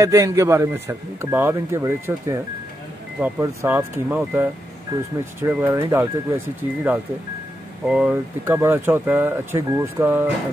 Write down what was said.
कहते हैं इनके बारे में सर? कबाब इनके बड़े अच्छे होते हैं, प्रॉपर साफ कीमा होता है, कोई उसमें चिचड़े वगैरह नहीं डालते, कोई ऐसी चीज़ नहीं डालते, और टिक्का बड़ा अच्छा होता है, अच्छे गोश्त का।